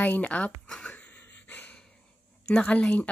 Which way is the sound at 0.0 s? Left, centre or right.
Left.